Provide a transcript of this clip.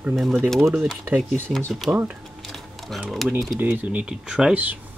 Remember the order that you take these things apart. Right, what we need to do is we need to trace.